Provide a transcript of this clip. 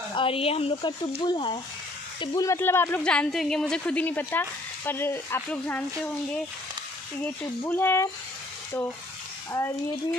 और ये हम लोग का टुब्बुल है। टुब्बुल मतलब आप लोग जानते होंगे, मुझे खुद ही नहीं पता, पर आप लोग जानते होंगे ये टुब्बुल है। तो और ये भी।